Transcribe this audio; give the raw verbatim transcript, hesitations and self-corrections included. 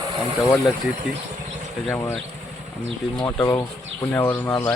आमच्या वडिलाची ती, त्याच्यामुळे. आणि ती मोठा भाऊ पुण्यावरून आला.